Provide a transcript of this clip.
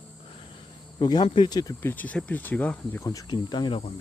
여기 한 필지, 두 필지, 세 필지가 이제 건축주님 땅이라고 합니다.